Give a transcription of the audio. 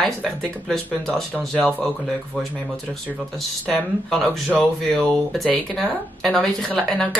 Mij heeft het echt dikke pluspunten als je dan zelf ook een leuke voice memo terugstuurt. Want een stem kan ook zoveel betekenen. En dan weet je gelijk, en dan